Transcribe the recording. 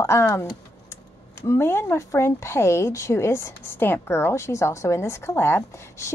Me and my friend Paige, who is Stamp Girl, she's also in this collab.